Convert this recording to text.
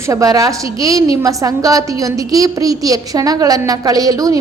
ವೃಷಭ ರಾಶಿಗೆ ನಿಮ್ಮ ಸಂಗಾತಿಯೊಂದಿಗೆ ಪ್ರೀತಿಯ ಕ್ಷಣಗಳನ್ನು ಕಳೆಯಲು.